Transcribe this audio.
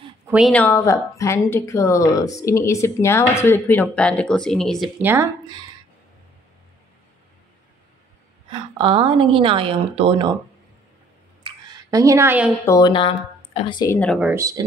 Queen of Pentacles. Iniisip niya, what's with the Queen of Pentacles? Iniisip niya? Ah, nanghinayang to, no? Nanghinayang to na, kasi in reverse.